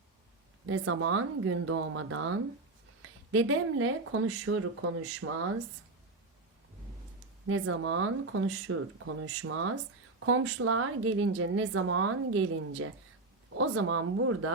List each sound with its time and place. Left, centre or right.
0.7 s a woman's voice: right
7.4 s a woman's voice: right